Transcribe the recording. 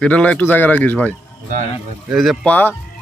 এটা একটু জায়গা রাখিস ভাই। এই যে পা।